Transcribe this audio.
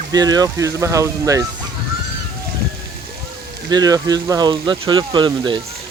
Bir Yok yüzme havuzundayız. Bir Yok yüzme havuzunda çocuk bölümündeyiz.